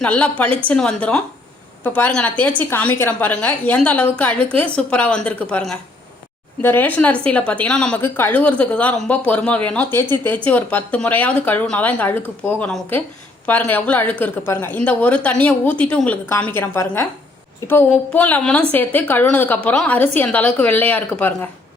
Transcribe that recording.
நல்லா பளிச்சுன்னு வந்துடும். இப்போ பாருங்கள், நான் தேய்ச்சி காமிக்கிறேன் பாருங்கள், எந்த அளவுக்கு அழுக்கு சூப்பராக வந்திருக்கு பாருங்கள். இந்த ரேஷன் அரிசியில் பார்த்தீங்கன்னா நமக்கு கழுவுறதுக்கு தான் ரொம்ப பொறுமை வேணும். தேய்ச்சி தேய்ச்சி ஒரு 10 முறையாவது கழுவுனா தான் இந்த அழுக்கு போகும் நமக்கு. பாருங்கள் எவ்வளோ அழுக்கு இருக்குது பாருங்கள். இந்த ஒரு தண்ணியை ஊற்றிட்டு உங்களுக்கு காமிக்கிறேன் பாருங்கள். இப்போ உப்பும் லெமனும் சேர்த்து கழுவுனதுக்கப்புறம் அரிசி எந்த அளவுக்கு வெள்ளையாக இருக்குது பாருங்கள்.